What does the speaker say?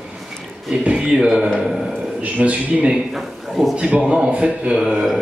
Et puis, je me suis dit, mais au Petit Bornand, en fait,